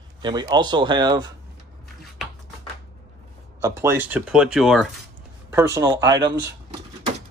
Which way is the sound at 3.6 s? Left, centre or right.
Centre.